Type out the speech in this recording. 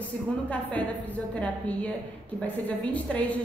O segundo café da fisioterapia, que vai ser dia 23 de